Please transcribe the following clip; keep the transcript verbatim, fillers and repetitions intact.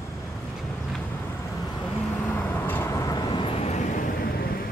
(no speech)